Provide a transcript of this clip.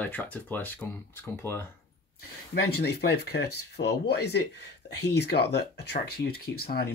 Attractive place to come play. You mentioned that you've played for Curtis before. What is it that he's got that attracts you to keep signing?